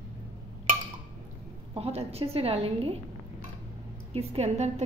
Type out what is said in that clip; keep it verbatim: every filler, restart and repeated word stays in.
बहुत अच्छे से डालेंगे कि इसके अंदर तक।